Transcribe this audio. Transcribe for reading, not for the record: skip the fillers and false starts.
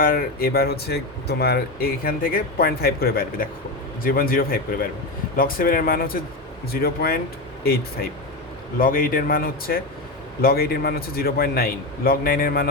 এবার হচ্ছে তোমার এখান থেকে 0.5 করে বাড়বে। দেখো, 0.05 করে বাড়বে। লগ সেভেনের মান হচ্ছে 0.85, লগ এইটের মান হচ্ছে 0.9, লগ নাইনের মান।